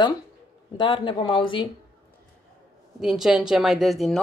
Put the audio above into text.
Dar ne vom auzi din ce în ce mai des din nou.